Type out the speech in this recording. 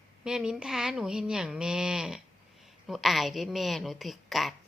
แม่นินทาหนูเฮ็ดหยังแม่ หนูอายเด้แม่ หนูถืกกัด